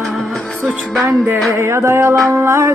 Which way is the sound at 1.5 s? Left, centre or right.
Right.